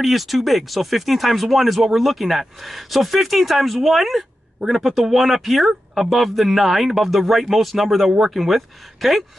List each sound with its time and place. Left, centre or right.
0.0 s speech: centre